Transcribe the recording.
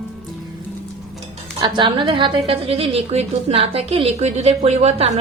আচ্ছা, আপনাদের হাতের কাছে যদি লিকুইড দুধ না থাকে, লিকুইড দুধের পরিবর্তে আপনারা